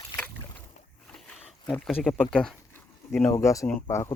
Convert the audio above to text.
Hirap kasi kapag ka di nahugasan yung pako.